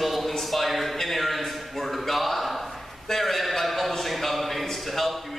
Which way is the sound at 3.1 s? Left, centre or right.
Centre.